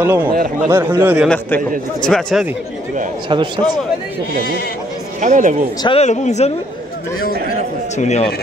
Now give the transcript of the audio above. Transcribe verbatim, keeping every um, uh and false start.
الله يرحم الوالدين، الله يخطيكم. تبعت هذه؟ شحال باش مشات؟ شحال لابو؟ شحال لابو مزال؟ ثمانية وأربعين. ثمانية وأربعين.